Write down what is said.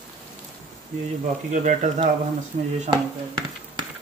ये जो बाकी का बैटर था अब हम इसमें ये शामिल कर देंगे।